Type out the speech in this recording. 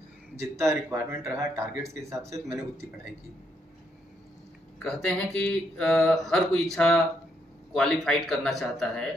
जितना रिक्वायरमेंट रहा टारगेट्स के हिसाब से, तो मैंने उतनी पढ़ाई की। कहते हैं कि हर कोई इच्छा क्वालिफाइड करना चाहता है।